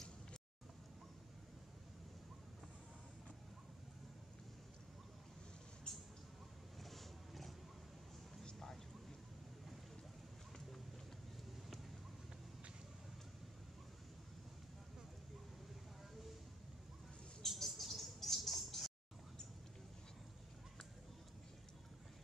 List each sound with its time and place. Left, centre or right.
5.9 s vehicle: centre
6.8 s roaring cats: centre
17.4 s rodents: centre